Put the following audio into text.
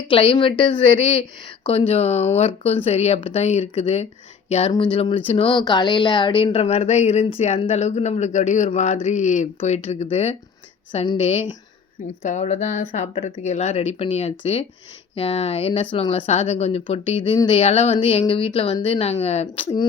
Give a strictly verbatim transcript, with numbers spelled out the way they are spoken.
கிளைமேட்டும் சரி, கொஞ்சம் ஒர்க்கும் சரி, அப்படி தான் இருக்குது. யார் மூஞ்சில் முழிச்சனோ காலையில் அப்படின்ற மாதிரி தான் இருந்துச்சு. அந்த அளவுக்கு நம்மளுக்கு அப்படியே ஒரு மாதிரி போயிட்டுருக்குது சண்டே. இப்போ அவ்வளோதான், சாப்பிட்றதுக்கு எல்லாம் ரெடி பண்ணியாச்சு. என்ன சொல்லுவாங்களா, சாதம் கொஞ்சம் போட்டு இது இந்த இலை வந்து எங்கள் வீட்டில் வந்து நாங்கள்.